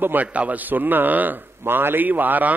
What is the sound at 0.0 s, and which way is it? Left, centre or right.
A man's voice, right.